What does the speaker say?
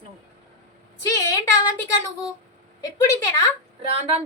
ఛీ, ఏంటి అవంతిక నువ్వు ఎప్పుడు ఇంతేనా? రాను రాను.